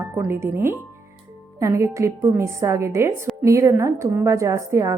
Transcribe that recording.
ಹಾಕ್ಕೊಂಡಿದ್ದೀನಿ. ನನಗೆ clip miss ಆಗಿದೆ. ಸೊ ನೀರನ್ನು ತುಂಬ ಜಾಸ್ತಿ.